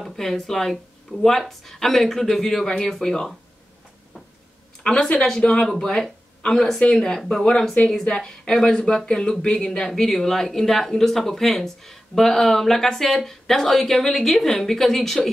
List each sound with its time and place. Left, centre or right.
0.0 s speech: centre
4.8 s speech: centre
8.6 s speech: left; by 15.2 s centre